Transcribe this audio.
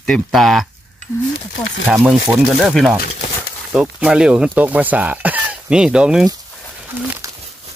เต็มตา ถ้าเมืองฝนกันเด้อพี่น้อง ตกมาเร็ว ตกมาสา นี่ดอกหนึ่ง